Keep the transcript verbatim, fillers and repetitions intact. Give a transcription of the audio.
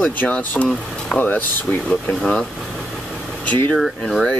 Johnson. Oh, that's sweet looking, huh? Jeter and Ray.